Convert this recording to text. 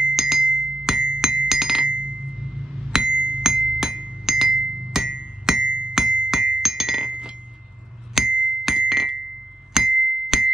(no speech)